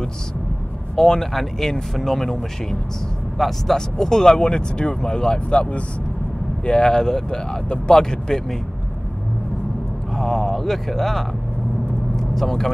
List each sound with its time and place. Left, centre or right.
0.9 s speech: centre
3.7 s speech: centre
10.1 s speech: centre